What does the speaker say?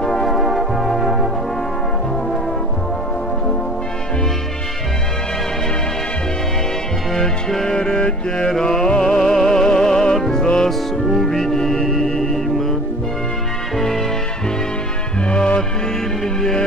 Večer tě rád zas uvidím a ty mě.